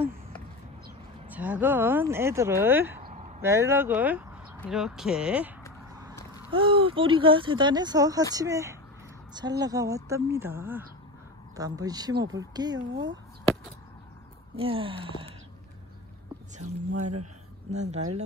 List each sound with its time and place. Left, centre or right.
1.3 s speech: centre
3.1 s a sound: right
3.3 s speech: centre
6.5 s speech: centre
14.6 s speech: centre
17.6 s speech: right